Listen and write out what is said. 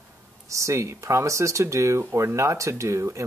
C. Promises to do or not to do.